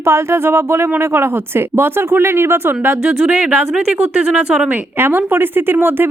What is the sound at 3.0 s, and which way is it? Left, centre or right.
Speech, right.